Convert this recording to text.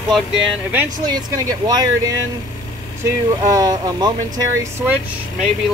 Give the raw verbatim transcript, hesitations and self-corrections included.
Plugged in. Eventually it's gonna get wired in to uh, a momentary switch, maybe.